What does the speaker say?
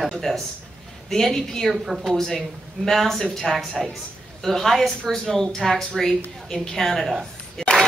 With this, the NDP are proposing massive tax hikes, the highest personal tax rate in Canada.